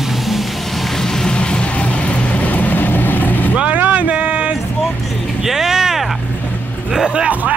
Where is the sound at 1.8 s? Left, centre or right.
Left.